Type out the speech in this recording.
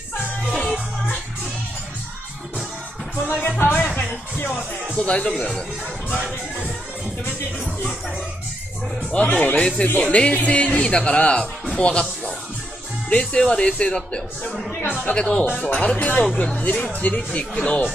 こんだけ爽やかに好きをね。ここ大丈夫だよね。認めてるっていうか。あと、冷静と、冷静にだから怖がってたの。冷静は冷静だったよ。だけど、そう、ある程度の距離、じりじりっていくけど、